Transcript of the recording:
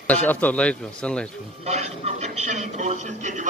Aftab, light पे, sunlight पे। Forest protection forces के।